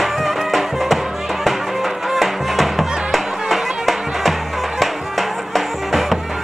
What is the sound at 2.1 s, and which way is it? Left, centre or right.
Music, centre.